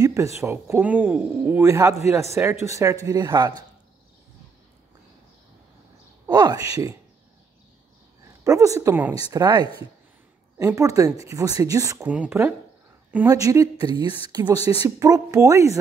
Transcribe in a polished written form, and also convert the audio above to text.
E, pessoal, como o errado vira certo e o certo vira errado. Oxe, para você tomar um strike, é importante que você descumpra uma diretriz que você se propôs.